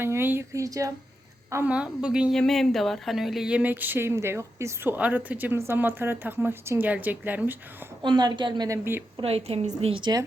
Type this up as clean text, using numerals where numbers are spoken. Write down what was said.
Banyoyu yıkayacağım. Ama bugün yemeğim de var. Hani öyle yemek şeyim de yok. Biz su arıtıcımıza matara takmak için geleceklermiş. Onlar gelmeden bir burayı temizleyeceğim.